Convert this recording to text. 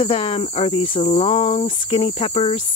Of them are these long skinny peppers.